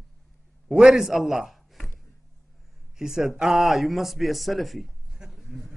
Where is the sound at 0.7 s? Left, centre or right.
Centre.